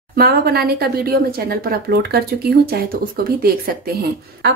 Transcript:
मावा बनाने का वीडियो मैं चैनल पर अपलोड कर चुकी हूँ, चाहे तो उसको भी देख सकते हैं। अब